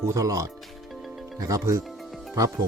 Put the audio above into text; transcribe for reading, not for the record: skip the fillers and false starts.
ภูทลอด นะครับคือ พระพรหม